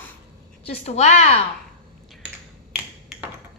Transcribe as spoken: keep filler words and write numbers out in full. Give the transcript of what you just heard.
Just wow.